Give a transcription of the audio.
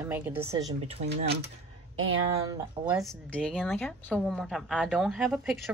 And make a decision between them. And let's dig in the capsule one more time. I don't have a picture.